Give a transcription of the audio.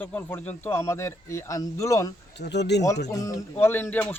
ততক্ষণ পর্যন্ত আমাদের এই আন্দোলন ততদিন অল ইন্ডিয়া।